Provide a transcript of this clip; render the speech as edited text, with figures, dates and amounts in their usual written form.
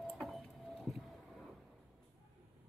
(no speech)